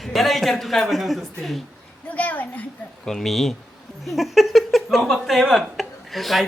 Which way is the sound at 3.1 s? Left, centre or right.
Centre.